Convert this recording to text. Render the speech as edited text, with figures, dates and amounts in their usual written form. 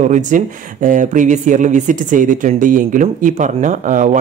origin previous ഇയറിൽ visit ചെയ്തിട്ടുണ്ട് എങ്കിലും ഈ പറഞ്ഞ